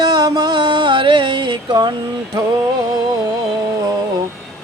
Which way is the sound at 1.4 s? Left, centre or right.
Right.